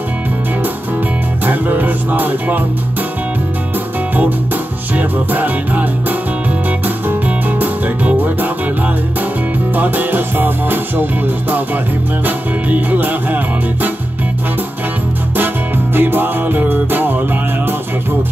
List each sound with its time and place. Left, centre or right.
1.4 s music: right
4.9 s music: right
9.8 s music: right
12.3 s music: right
15.3 s music: right